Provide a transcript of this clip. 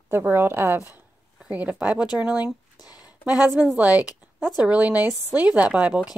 the world of creative Bible journaling. My husband's like, that's a really nice sleeve that Bible